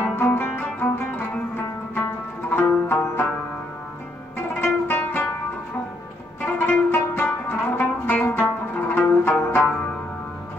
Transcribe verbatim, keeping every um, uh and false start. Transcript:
(no speech)